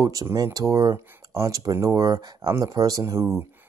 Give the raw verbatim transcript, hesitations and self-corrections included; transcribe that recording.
Mentor, entrepreneur. I'm the person who